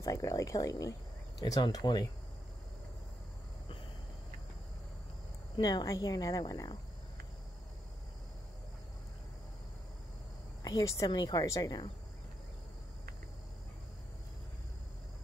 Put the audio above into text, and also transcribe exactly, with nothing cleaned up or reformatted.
It's like really killing me. It's on twenty. No, I hear another one now. I hear so many cars right now.